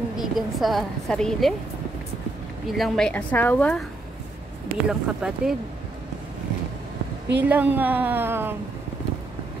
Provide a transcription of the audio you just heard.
Paninindigan sa sarili, bilang may asawa, bilang kapatid, bilang